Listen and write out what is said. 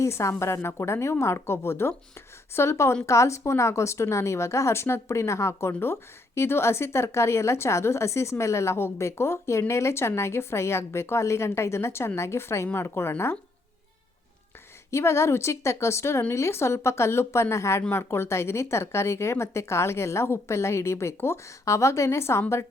ಈ ಸಾಂಬಾರನ್ನು ಕೂಡ ನೀವು ಮಾಡ್ಕೋಬೋದು. ಸ್ವಲ್ಪ ಒಂದು ಕಾಲು ಸ್ಪೂನ್ ಆಗೋಷ್ಟು ನಾನು ಇವಾಗ ಅರ್ಶಿನದ ಪುಡಿನ ಹಾಕ್ಕೊಂಡು, ಇದು ಹಸಿ ತರಕಾರಿ ಎಲ್ಲ ಅದು ಹಸಿ ಸ್ಮೆಲ್ಲೆಲ್ಲ ಹೋಗಬೇಕು, ಎಣ್ಣೆಯಲ್ಲೇ ಚೆನ್ನಾಗಿ ಫ್ರೈ ಆಗಬೇಕು. ಅಲ್ಲಿಗಂಟ ಇದನ್ನು ಚೆನ್ನಾಗಿ ಫ್ರೈ ಮಾಡ್ಕೊಳ್ಳೋಣ. ಇವಾಗ ರುಚಿಗೆ ತಕ್ಕಷ್ಟು ನಾನಿಲ್ಲಿ ಸ್ವಲ್ಪ ಕಲ್ಲುಪ್ಪನ್ನು ಆ್ಯಡ್ ಮಾಡ್ಕೊಳ್ತಾ ಇದ್ದೀನಿ. ತರಕಾರಿಗೆ ಮತ್ತು ಕಾಳಿಗೆಲ್ಲ ಉಪ್ಪೆಲ್ಲ ಹಿಡಿಬೇಕು, ಆವಾಗಲೇ ಸಾಂಬಾರು.